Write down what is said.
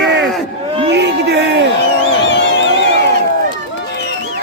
Nigdy!